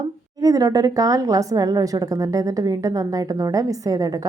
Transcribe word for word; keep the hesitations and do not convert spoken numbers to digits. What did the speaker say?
ഇനി ഇതിലോട്ടൊരു കാൽ ഗ്ലാസ് വെള്ളം ഒഴിച്ച് കൊടുക്കുന്നുണ്ട്. എന്നിട്ട് വീണ്ടും നന്നായിട്ടൊന്നുകൂടെ മിക്സ് ചെയ്തെടുക്കാം.